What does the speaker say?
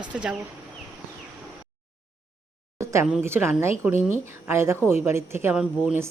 আস্তে যাবো। তেমন কিছু রান্নাই করিনি। আর দেখো ওই বাড়ির থেকে আমার বোন।